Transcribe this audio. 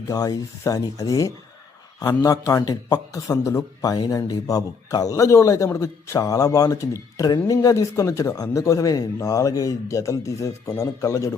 Guys అని. అదే అన్నా కాంటీన్ పక్క సందులో పైనండి బాబు. కళ్ళజోళ్ళు అయితే మనకు చాలా బాగా నచ్చింది, ట్రెండింగ్గా తీసుకొని వచ్చాడు. అందుకోసమే నేను 4-5 జతలు తీసేసుకున్నాను కళ్ళజోడు.